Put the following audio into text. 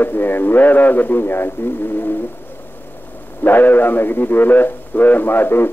ဖြင့် မြဲသောဂတိဉာဏ်ရှိ၏။ လာရောက်ရမယ့်ဂတိတွေလည်း တွဲမှာတိ